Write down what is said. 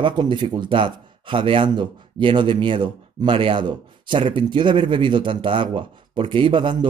Con dificultad, jadeando, lleno de miedo, mareado. Se arrepintió de haber bebido tanta agua, porque iba dando.